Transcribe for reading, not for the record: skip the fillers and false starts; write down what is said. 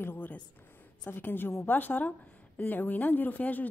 الغرز. صافي كنجيو مباشرة للعوينه نديرو فيها جوج.